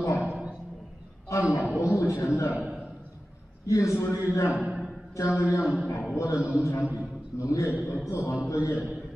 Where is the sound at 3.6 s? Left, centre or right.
Left.